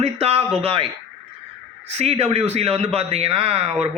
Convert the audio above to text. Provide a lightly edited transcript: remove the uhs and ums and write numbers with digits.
சுனிதா கோகாய் சிடபிள்யூசியில் வந்து பார்த்தீங்கன்னா ஒரு.